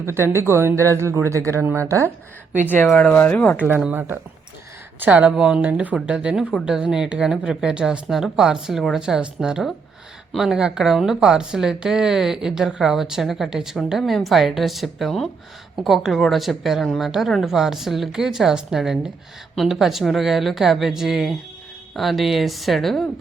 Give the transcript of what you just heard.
తిరుపతి అండి, గోవిందరాజుల గుడి దగ్గర అనమాట. విజయవాడ వారి హోటల్ అనమాట. చాలా బాగుందండి ఫుడ్ అది. ఫుడ్ అది నీట్గానే ప్రిపేర్ చేస్తున్నారు. పార్సిల్ కూడా చేస్తున్నారు. మనకి అక్కడ ఉన్న పార్సిల్ అయితే ఇద్దరికి రావచ్చండి కట్టించుకుంటే. మేము ఫ్రైడ్ రైస్ చెప్పాము, ఇంకొకరు కూడా చెప్పారనమాట. 2 పార్సిల్కి చేస్తున్నాడండి. ముందు పచ్చిమిరపకాయలు, క్యాబేజీ అది వేసాడు.